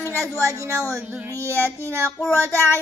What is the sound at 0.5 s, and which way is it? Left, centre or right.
Speech, right.